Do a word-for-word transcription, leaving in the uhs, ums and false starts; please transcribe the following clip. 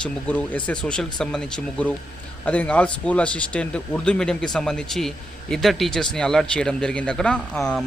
ముగ్గురు, ఎస్ఏ సోషల్కి సంబంధించి ముగ్గురు, అదేవిధంగా all school assistant Urdu మీడియంకి సంబంధించి ఇద్దరు టీచర్స్ని అలాట్ చేయడం జరిగింది అక్కడ. ఆ,